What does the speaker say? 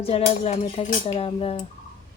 যারা গ্রামে থাকি তারা আমরা।